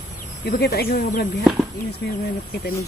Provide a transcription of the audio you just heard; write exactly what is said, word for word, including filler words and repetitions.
Ipakita ikaw nga vlog diha. Inas may mga nakita ni.